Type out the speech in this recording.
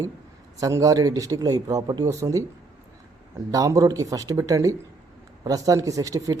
సంగారెడ్డి డిస్టిక్లో ఈ ప్రాపర్టీ వస్తుంది. డాంబర్ రోడ్కి ఫస్ట్ బిట్ అండి. ప్రస్తుతానికి 60 ఫీట్.